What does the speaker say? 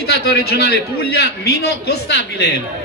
Comitato regionale Puglia, Mino Costabile.